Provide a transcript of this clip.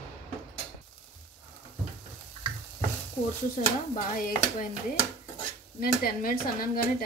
కూర చూసారా బాగా ఏగిపోయింది. నేను 10 మినిట్స్ అన్నాను కానీ